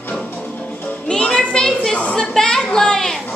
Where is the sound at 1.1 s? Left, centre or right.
Centre.